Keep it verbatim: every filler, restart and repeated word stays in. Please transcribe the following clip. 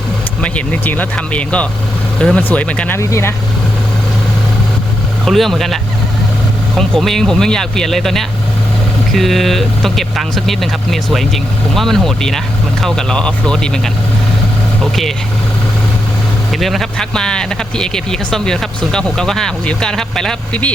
มาเห็นจริงๆ แล้วทำเองก็ เออมันสวยเหมือนกันนะพี่ๆนะ เอาเรื่องเหมือนกันแหละ ของผมเองผมยังอยากเปลี่ยนเลยตอนเนี้ย คือต้องเก็บตังค์สักนิดนึงครับเนี่ยสวยจริงๆ ผมว่ามันโหดดีนะ มันเข้ากับล้อออฟโรดดีเหมือนกัน โอเค อย่าลืมนะครับ ทักมานะครับที่ AKP Custom Wheel ครับ ศูนย์ เก้า หก เก้า เก้า ห้า หก สี่ เก้า นะครับ ไปแล้วครับพี่ๆ